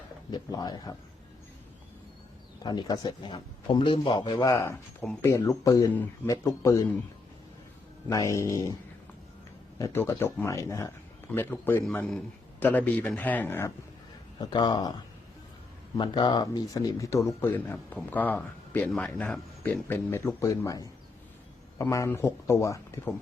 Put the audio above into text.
เรียบร้อยครับ เท่านี้ก็เสร็จนะครับ ผมลืมบอกไปว่า ผมเปลี่ยนลูกปืน เม็ดลูกปืน ในตัวกระจกใหม่นะฮะ เม็ดลูกปืนมันจระบีเป็นแห้งนะครับ แล้วก็ มันก็มีสนิมที่ตัวลูกปืนนะครับ ผมก็เปลี่ยนใหม่นะครับ เปลี่ยนเป็นเม็ดลูกปืนใหม่ ประมาณ6ตัวที่ผม